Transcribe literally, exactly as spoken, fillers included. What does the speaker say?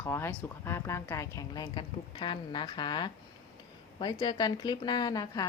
ขอให้สุขภาพร่างกายแข็งแรงกันทุกท่านนะคะ ไว้เจอกันคลิปหน้านะคะ